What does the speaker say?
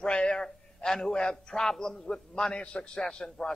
Prayer and who have problems with money, success, and prosperity.